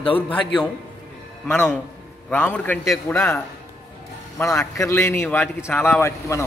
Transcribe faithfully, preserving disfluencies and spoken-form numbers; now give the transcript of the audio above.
దౌర్భాగ్యం, మనం రాముడి కంటే కూడా మనం అక్కర్లేని వాటికి చాలా వాటికి మనం.